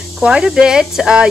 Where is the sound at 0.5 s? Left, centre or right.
Centre.